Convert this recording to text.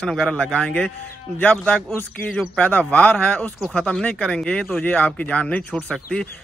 वगैरह लगाएंगे, जब तक उसकी जो पैदावार है उसको ख़त्म नहीं करेंगे तो ये आपकी जान नहीं छूट सकती।